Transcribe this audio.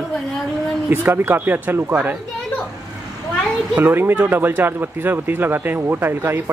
इसका भी काफ़ी अच्छा लुक आ रहा है। फ्लोरिंग में जो डबल चार्ज 32 और 32 लगाते हैं वो टाइल का ये।